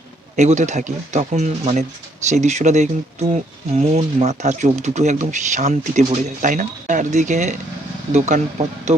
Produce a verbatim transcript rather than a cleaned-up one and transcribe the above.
এগোতে থাকি, তখন মানে সেই দৃশ্যটা দেখে কিন্তু মন, মাথা, চোখ দুটোই একদম শান্তিতে ভরে যায়, তাই না? চারদিকে দোকানপত্র।